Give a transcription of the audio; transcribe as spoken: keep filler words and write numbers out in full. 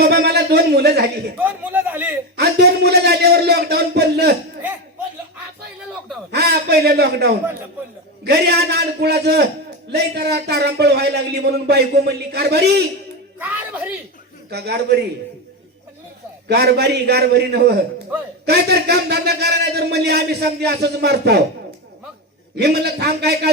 बाबा, मला दोन मुलं झाली. दोन मुलं झाली. आणि दोन मुलं झाल्यावर लॉकडाऊन पडलं. हे, पडलं. आ, पहिलं लॉकडाऊन. हा, पहिलं लॉकडाऊन. पडलं पडलं. घरी आण आणकुळाचं लय तरा तारांबळ व्हायला लागली, म्हणून बायको म्हणली, कारभारी. कार भरी. का गारबरी? कारभारी, गारभरी नव. होय. काय तर काम धंदा करा, नाही तर म्हणली आम्ही समजी असंच मारताव. मग? मी म्हणलं, थांब, काय.